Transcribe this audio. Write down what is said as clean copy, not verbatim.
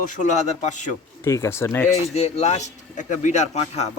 16,500। ঠিক আছে, নেক্সট। এই যে লাস্ট একটা বিডার পাঁঠা।